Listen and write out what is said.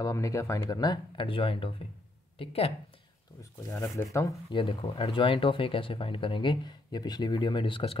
अब हमने क्या फाइंड करना है, एडजॉइंट ऑफ ए, ठीक है। तो इसको यहाँ रख देता हूँ। ये देखो एडजॉइंट ऑफ ए कैसे फाइंड करेंगे, ये पिछली वीडियो में डिस्कस।